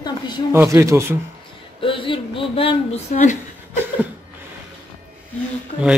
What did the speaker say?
Afiyet olsun. Özgür, bu ben, bu sen.